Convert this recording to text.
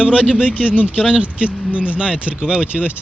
Вроді би якісь, ну таке враження, що таке, ну не знаю, циркове училище.